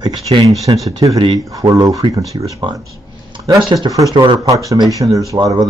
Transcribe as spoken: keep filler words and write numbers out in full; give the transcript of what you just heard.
Exchange sensitivity for low frequency response. That's just a first order approximation. There's a lot of other